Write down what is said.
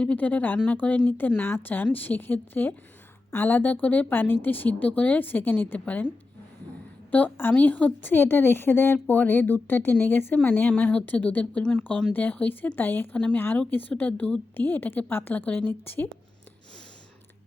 ভিতরে রান্না করে নিতে না চান, সেক্ষেত্রে আলাদা করে পানিতে সিদ্ধ করে সেঁকে নিতে পারেন। তো আমি হচ্ছে এটা রেখে দেওয়ার পরে দুধটা টেনে গেছে, মানে আমার হচ্ছে দুধের পরিমাণ কম দেওয়া হয়েছে, তাই এখন আমি আরও কিছুটা দুধ দিয়ে এটাকে পাতলা করে নিচ্ছি।